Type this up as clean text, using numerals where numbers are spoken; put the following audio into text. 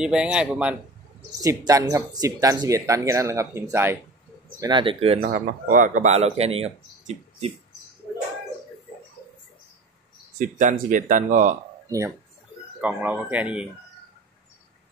ตีไปง่ายประมาณ10 ตันครับ10 ตัน 11 ตันแค่นั้นแหละครับหินทราย ไม่น่าจะเกินนะครับเนาะเพราะว่ากระบะเราแค่นี้ครับ10 ตัน 11 ตันก็นี่ครับ กล่องเราก็แค่นี้เอง